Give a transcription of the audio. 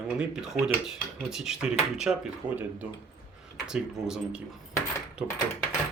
Вони підходять, оці чотири ключа підходять до цих двох замків. Тобто.